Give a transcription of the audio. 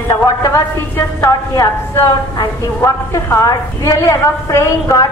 Whatever teachers taught, he observed and he worked hard. Really, I was praying God.